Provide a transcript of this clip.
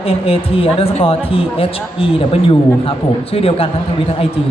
nat_thew ครับผมชื่อเดียวกันทั้งทวิตทั้ง IG.